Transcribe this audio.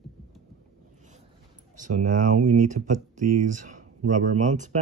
So now we need to put these rubber mounts back.